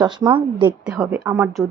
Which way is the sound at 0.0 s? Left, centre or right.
Centre.